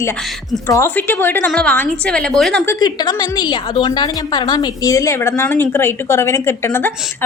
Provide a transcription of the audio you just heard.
Profit പോയിട്ട് നമ്മൾ വാങ്ങിച്ച വില പോലും നമുക്ക് കിട്ടണം എന്നില്ല. അതുകൊണ്ടാണ് ഞാൻ പറയുന്നത്, മെറ്റീരിയൽ എവിടെ നിന്നാണ് നിങ്ങൾക്ക് റേറ്റ് കുറവിന് കിട്ടുന്നത്.